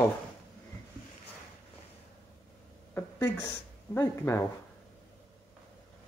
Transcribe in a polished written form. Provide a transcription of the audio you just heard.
A big snake mouth.